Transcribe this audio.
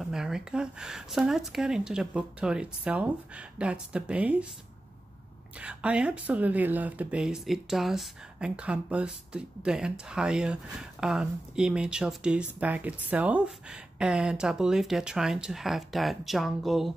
America. So let's get into the Booktote itself. That's the base. I absolutely love the base. It does encompass the entire image of this bag itself, and I believe they're trying to have that jungle